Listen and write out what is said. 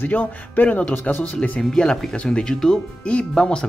Yo, pero en otros casos les envía la aplicación de YouTube y vamos a